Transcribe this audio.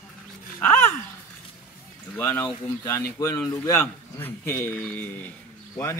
Ah! Bwana huku mtaani kwenu ndugu yangu. Kwani.